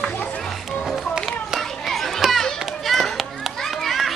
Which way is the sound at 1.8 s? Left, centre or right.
Centre.